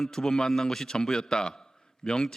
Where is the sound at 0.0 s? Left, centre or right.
Centre.